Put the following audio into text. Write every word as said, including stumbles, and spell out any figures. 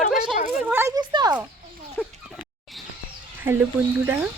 সেদিকে ঘোরাইছিস তো। হ্যালো বন্ধুরা।